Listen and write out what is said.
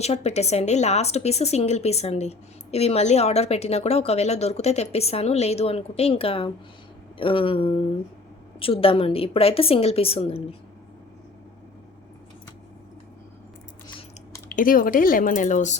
Shot పెట్టేసేయండి. Last piece single piece అండి. ఇవి మళ్ళీ ఆర్డర్ పెట్టినా కూడా ఒకవేళ దొరికితే తెప్పిస్తాను, లేదు అనుకుంటే ఇంకా చూద్దామండి. ఇప్పుడైతే సింగిల్ పీస్ ఉందండి. ఇది ఒకటి లెమన్ ఎల్లో.